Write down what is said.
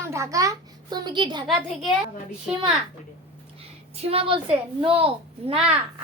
ঢাকা, তুমি কি ঢাকা থেকে? সীমা বলছে নো, না।